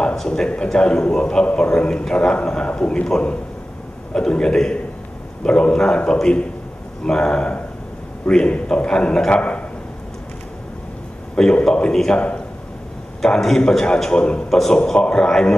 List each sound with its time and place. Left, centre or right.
0.0 s a man's voice: centre
11.3 s a man's voice: centre
13.2 s a man's voice: centre
14.5 s a man's voice: centre